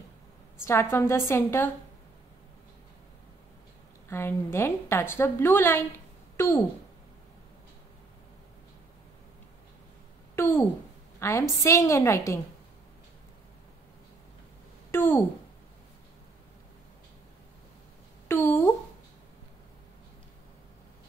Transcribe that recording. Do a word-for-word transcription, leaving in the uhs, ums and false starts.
Start from the center and then touch the blue line. Two, two. I am saying and writing. Two, two.